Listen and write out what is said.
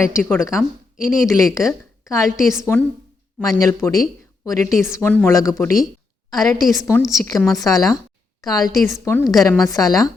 വഴറ്റി കൊടുക്കാം. ഇനി ഇതിലേക്ക് 1/4 ടീസ്പൂൺ മഞ്ഞൾപ്പൊടി, 1 ടീസ്പൂൺ മുളക് പൊടി, 1/2 teaspoon chicken masala, 1/4 teaspoon garam masala.